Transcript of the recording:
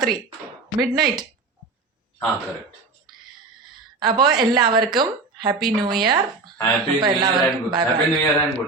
Mid night. ആ, correct. അപ്പോൾ എല്ലാവർക്കും happy new year. Happy അപ്പൊ എല്ലാവർക്കും bye. Happy new year and good.